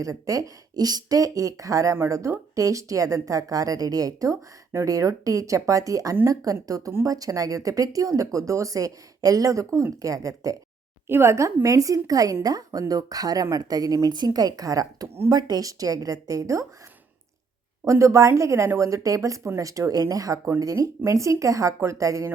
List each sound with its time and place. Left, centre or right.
0.0 s speech: right
11.1 s speech: right
15.3 s speech: right
17.8 s speech: right